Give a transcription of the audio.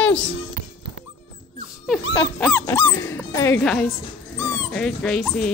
Alright guys, there's Gracie.